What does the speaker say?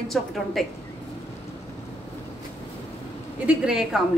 ఒకటి ఉంటాయి. ఇది గ్రే కాంబినేషన్.